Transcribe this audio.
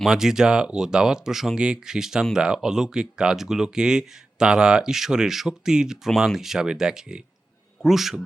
মাজিজা ও দাওয়াত প্রসঙ্গে খ্রিস্টানরা অলৌকিক কাজগুলোকে তারা ঈশ্বরের শক্তির প্রমাণ হিসাবে দেখে। ক্রুশ।